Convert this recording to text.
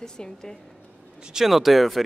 Se simte. Și ce notă i-ai oferi?